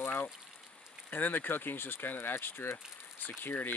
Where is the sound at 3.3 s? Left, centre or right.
Left.